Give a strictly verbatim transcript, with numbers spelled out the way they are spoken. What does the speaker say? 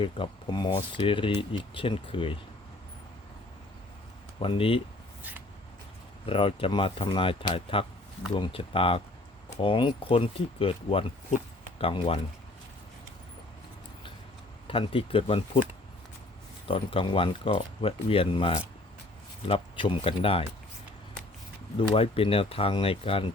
กับผมหมอเสรีอีกเช่นเคย วันนี้เราจะมาทำนายถ่ายทักดวงชะตาของคนที่เกิดวันพุธกลางวัน ท่านที่เกิดวันพุธตอนกลางวันก็แวะเวียนมารับชมกันได้ ดูไว้เป็นแนวทางในการ